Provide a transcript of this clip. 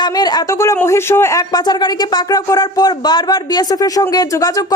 গ্রামের এতগুলো মহিষ সহ এক পাচারকারীকে পাকড়াও করার পর বারবার বিএসএফ এর সঙ্গে যোগাযোগ।